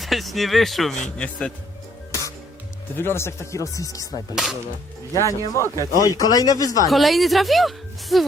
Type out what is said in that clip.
Coś nie wyszło mi, niestety. Ty wyglądasz jak taki rosyjski snajper. Ja nie mogę. Oj, kolejne wyzwanie. Kolejny trafił?